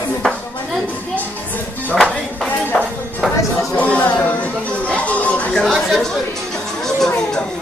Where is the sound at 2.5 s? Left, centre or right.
Left.